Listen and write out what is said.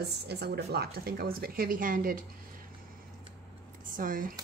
As I would have liked. I think I was a bit heavy-handed. So.